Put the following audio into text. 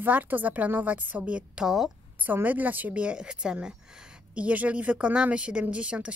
Warto zaplanować sobie to, co my dla siebie chcemy. Jeżeli wykonamy 70